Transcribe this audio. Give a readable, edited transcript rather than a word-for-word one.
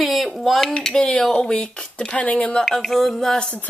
Be one video a week, depending on unless it's